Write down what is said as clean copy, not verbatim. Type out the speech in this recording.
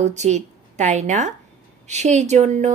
উচিত, তাই না? সেই জন্য।